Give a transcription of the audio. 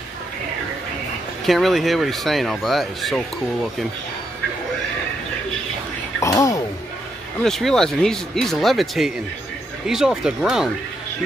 Can't really hear what he's saying, though, but that is so cool looking. Oh, I'm just realizing he's levitating. He's off the ground.